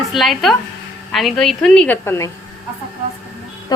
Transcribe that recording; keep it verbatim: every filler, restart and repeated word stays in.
घुसलाय तो आणि तो इथून निघत पण नाही. असा क्रॉस.